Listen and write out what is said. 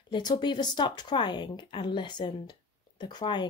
Little Beaver stopped crying and listened. The crying